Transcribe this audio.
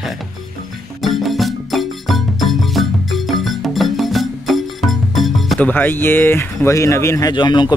तो भाई ये वही नवीन है जो हम लोगों को।